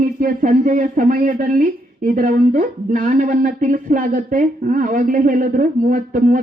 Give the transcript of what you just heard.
ನಿತ್ಯ ಸಂಜೆಯ ಸಮಯದಲ್ಲಿ ಇದರ ಒಂದು ಜ್ಞಾನವನ್ನ ತಿಳಿಸಲಾಗತ್ತೆ. ಅವಾಗ್ಲೇ ಹೇಳಿದ್ರು 30.